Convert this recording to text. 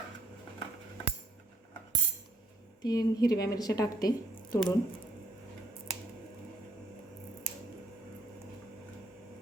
3 हिरव्या मिरच्या टाकते तोडून.